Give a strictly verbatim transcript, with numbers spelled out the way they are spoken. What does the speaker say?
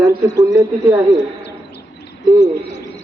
ज्यांची पुण्यतिथी आहे ते.